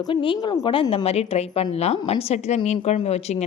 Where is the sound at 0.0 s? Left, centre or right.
Left.